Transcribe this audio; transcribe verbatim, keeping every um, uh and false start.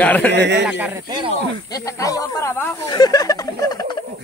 En la carretera. Esta calle va para abajo.